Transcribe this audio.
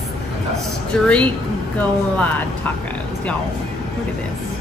Street Glide Tacos, y'all. Look at this.